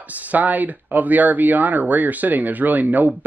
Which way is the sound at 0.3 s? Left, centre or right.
Right.